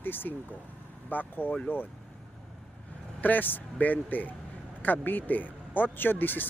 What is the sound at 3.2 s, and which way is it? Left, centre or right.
Speech, left.